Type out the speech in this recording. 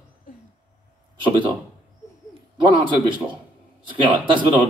Šlo by to? 1200 by šlo. Skvěle, tak jsme dohodli.